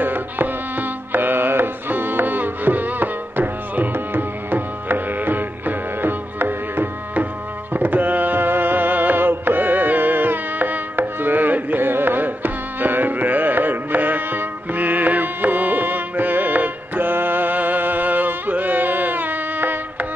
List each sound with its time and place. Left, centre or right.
0.0 s music: right